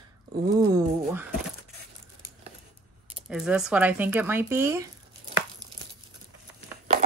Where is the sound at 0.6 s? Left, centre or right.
Centre.